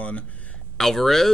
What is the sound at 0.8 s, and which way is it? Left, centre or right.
Speech, centre.